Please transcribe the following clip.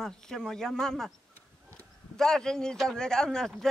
Це моя мама. Навіть не забирав нас.